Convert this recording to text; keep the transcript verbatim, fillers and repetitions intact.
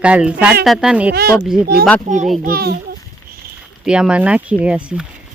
કાલ સાટતા હતા ને, એક પપ જેટલી બાકી રહી ગઈ હતી, તે આમાં નાખી રહ્યા છે.